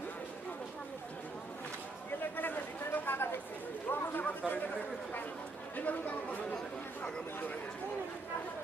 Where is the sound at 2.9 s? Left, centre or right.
Left.